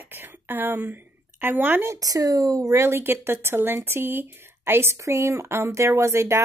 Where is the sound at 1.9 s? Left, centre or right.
Right.